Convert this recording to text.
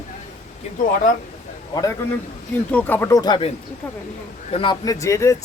কিন্তু অর্ডার কিন্তু কাপড়টা উঠাবেন। উঠাবেন, হ্যাঁ। কারণ আপনি যে রেট।